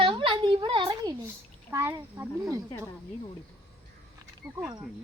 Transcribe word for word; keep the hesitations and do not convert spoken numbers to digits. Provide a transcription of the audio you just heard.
നമ്മളന്ന് ഇവിടെ ഇറങ്ങിയില്ലേ? മീൻ ഓടി.